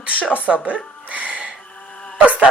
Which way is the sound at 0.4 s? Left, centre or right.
Right.